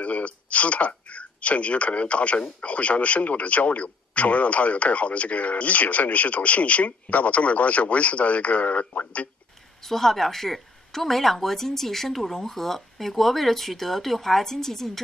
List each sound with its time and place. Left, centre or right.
0.0 s speech: left
9.8 s speech: centre